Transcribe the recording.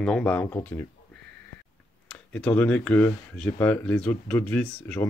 Non, bah on continue. Étant donné que j'ai pas les autres d'autres vis, je remets.